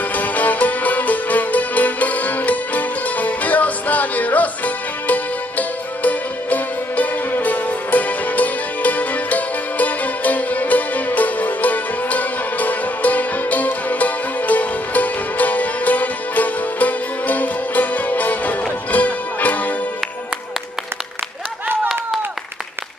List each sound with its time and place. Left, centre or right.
0.1 s music: left